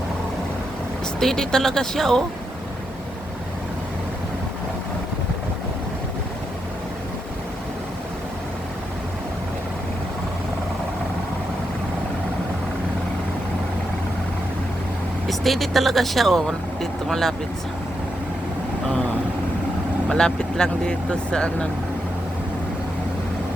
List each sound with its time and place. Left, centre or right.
1.2 s speech: centre
15.3 s speech: centre
20.1 s speech: centre